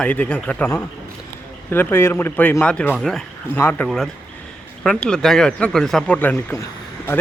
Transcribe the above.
ஐதீகம் கட்டணும். சில பேர் இருமுடி போய் மாற்றிடுவாங்க, மாட்டக்கூடாது. ஃப்ரண்ட்டில் தேங்காய் வச்சுனா கொஞ்சம் சப்போர்ட்டில் நிற்கும். அதே.